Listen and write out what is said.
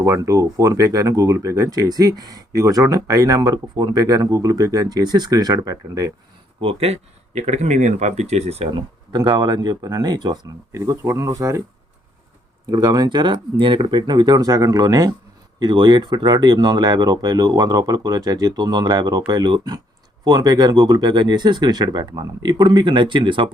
12 PhonePe కానీ Google pay కానీ చేసి, ఇదిగో చూడండి, పై నెంబర్కు ఫోన్పే కానీ గూగుల్ పే కానీ చేసి స్క్రీన్ షాట్ పెట్టండి. ఓకే, ఇక్కడికి మీకు నేను పంపించేసేసాను. అర్థం కావాలని చెప్పానని చూస్తున్నాను. ఇదిగో చూడండి ఒకసారి, ఇక్కడ గమనించారా? నేను ఇక్కడ పెట్టిన వితౌట్ సెకండ్లోనే ఇదిగో 8 ఫీట్ రాడ్ 850 రూపాయలు, 100 రూపాయలు కొరియర్ ఛార్జీ, 950 రూపాయలు. ఫోన్పే కానీ గూగుల్ పే కానీ చేసి స్క్రీన్ షాట్ పెట్టమన్నాను. ఇప్పుడు మీకు నచ్చింది. సపోజ్.